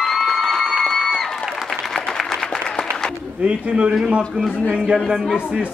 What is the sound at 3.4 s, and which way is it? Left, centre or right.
Speech, right.